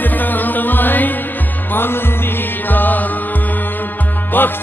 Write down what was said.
پنُن دیٖدار۔